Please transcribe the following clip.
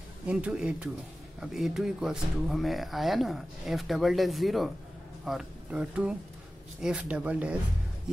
Into a2। अब a2 equals to हमें आया ना F double dash 0 और 2 F double dash.